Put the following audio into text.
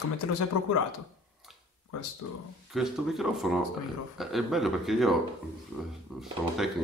Come te lo sei procurato? Questo microfono Questo microfono? È bello perché io sono tecnico.